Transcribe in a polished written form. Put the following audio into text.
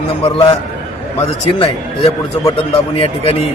नंबरला माझं चिन्ह आहे, त्याच्या पुढचं बटन दाबून या ठिकाणी.